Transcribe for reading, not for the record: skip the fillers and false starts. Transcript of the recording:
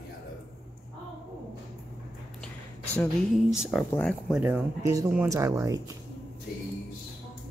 So these are Black Widow. These are the ones I like. Teas.